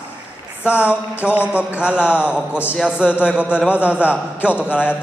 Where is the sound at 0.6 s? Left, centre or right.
Centre.